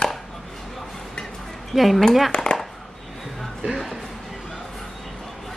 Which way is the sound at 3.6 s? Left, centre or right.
Right.